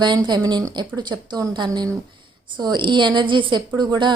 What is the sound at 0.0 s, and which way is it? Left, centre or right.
A woman's voice, centre.